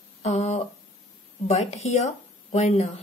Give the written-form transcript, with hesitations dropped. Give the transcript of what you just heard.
But here one.